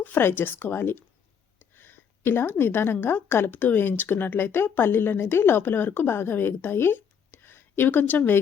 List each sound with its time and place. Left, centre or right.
0.0 s a woman's voice: left
7.4 s a sound: left
7.9 s a woman's voice: left